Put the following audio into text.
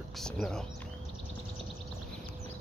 You know.